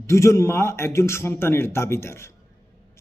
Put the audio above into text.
দুজন মা একজন সন্তানের দাবিদার।